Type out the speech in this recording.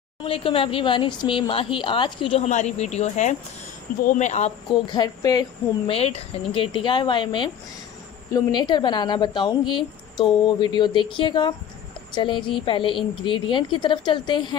अस्सलामुअलैकुम everyone, it's me माही। आज की जो हमारी वीडियो है वो मैं आपको घर पे होममेड यानी कि DIY में लुमिनेटर बनाना बताऊंगी, तो वीडियो देखिएगा। चलें जी, पहले इंग्रेडिएंट की तरफ चलते हैं।